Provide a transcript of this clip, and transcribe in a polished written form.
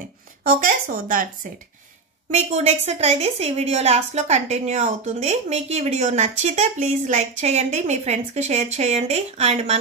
Okay, so that's it. మీకు next try this ఈ video లాస్ట్లో కంటిన్యూ అవుతుంది. మీకు ఈ వీడియో నచ్చితే ప్లీజ్ లైక్ చేయండి, మీ ఫ్రెండ్స్కి షేర్ చేయండి అండ్ మన